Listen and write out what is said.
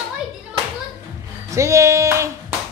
Sige.